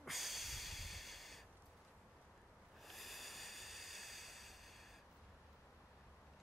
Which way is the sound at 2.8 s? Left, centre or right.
Centre.